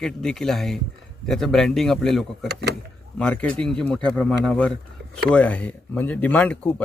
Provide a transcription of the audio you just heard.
Market देखील आहे, त्याचं ब्रँडिंग आपले लोक करतील. मार्केटिंगची मोठ्या प्रमाणावर सोय आहे, म्हणजे डिमांड खूप.